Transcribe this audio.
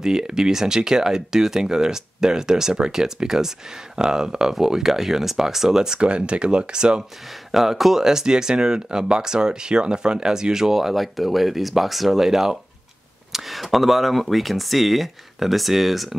the BB Senshi kit, I do think that they're separate kits because of what we've got here in this box. So let's go ahead and take a look. So cool SDX standard box art here on the front as usual. I like the way that these boxes are laid out. On the bottom, we can see that this is